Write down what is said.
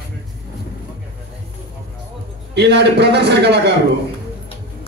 ఈనాటి ప్రదర్శన కళాకారులు.